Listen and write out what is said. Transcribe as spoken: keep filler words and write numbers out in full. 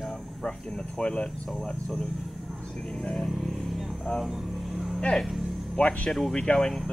Uh, we've roughed in the toilets, all that sort of sitting there. Um, yeah, bike shed will be going.